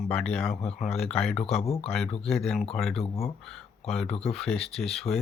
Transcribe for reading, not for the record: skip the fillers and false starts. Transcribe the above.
বাড়ি এখন আগে গাড়ি ঢুকাবো, গাড়ি ঢুকিয়ে দেন ঘরে ঢুকবো। ঘরে ঢুকে ফ্রেশ ট্রেশ হয়ে।